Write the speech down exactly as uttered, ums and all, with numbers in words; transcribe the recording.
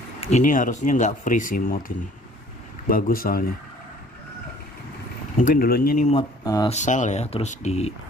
Ini harusnya nggak free sih mod ini, bagus soalnya. Mungkin dulunya nih mod uh, sell ya, terus di.